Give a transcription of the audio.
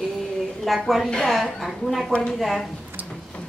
La cualidad, alguna cualidad.